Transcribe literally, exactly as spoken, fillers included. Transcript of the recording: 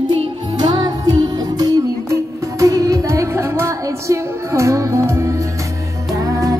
你，我甜的甜蜜蜜，你来牵我的手好无？